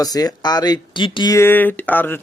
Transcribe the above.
আছে। আর এই টিটিএ আর।